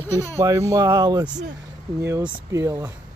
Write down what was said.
Ты поймалась. Не успела.